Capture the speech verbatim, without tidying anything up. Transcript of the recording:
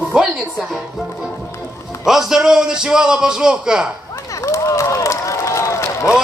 Вольница. А здорово ночевала Бажовка!